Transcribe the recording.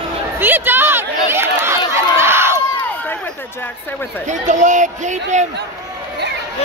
Be a dog! Be a dog! Stay with it, Jack. Stay with it. Keep the leg. Keep him.